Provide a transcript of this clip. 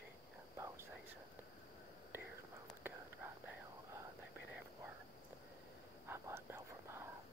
Virginia, bow season. Deer's moving good right now. They've been everywhere. I'm hunting over my